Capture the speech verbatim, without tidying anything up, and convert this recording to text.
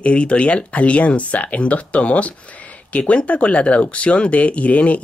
Editorial Alianza, en dos tomos, que cuenta con la traducción de Irene.